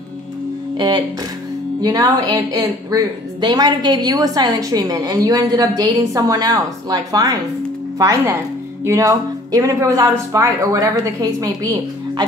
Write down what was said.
They might have gave you a silent treatment and you ended up dating someone else. Like, fine then, you know, even if it was out of spite or whatever the case may be. I